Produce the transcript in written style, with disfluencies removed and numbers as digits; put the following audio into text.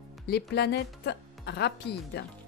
Les planètes rapides.